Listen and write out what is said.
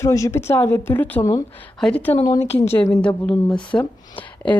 Jüpiter ve Plüton'un haritanın 12. evinde bulunması,